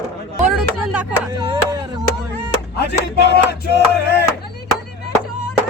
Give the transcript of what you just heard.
Board उचलून दाखवा. अजित पवार चोर है.